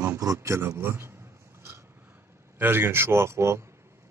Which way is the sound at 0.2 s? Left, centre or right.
Right.